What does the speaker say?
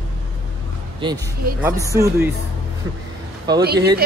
Gente, um absurdo isso. Falou que rede